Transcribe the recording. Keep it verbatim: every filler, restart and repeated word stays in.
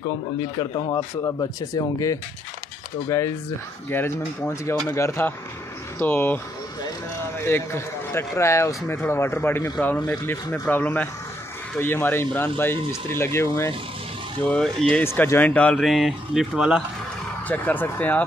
उम्मीद करता हूँ आप सब अच्छे से होंगे। तो गाइज़ गैरेज में पहुँच गया हूँ, मैं घर था तो एक ट्रैक्टर आया, उसमें थोड़ा वाटर बॉडी में प्रॉब्लम है, एक लिफ्ट में प्रॉब्लम है। तो ये हमारे इमरान भाई मिस्त्री लगे हुए हैं जो ये इसका जॉइंट डाल रहे हैं लिफ्ट वाला, चेक कर सकते हैं आप।